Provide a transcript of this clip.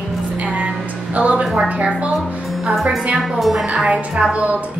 And a little bit more careful. For example, when I traveled